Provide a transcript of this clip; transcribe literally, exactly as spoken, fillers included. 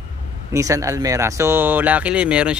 Nissan Almera. So luckily meron.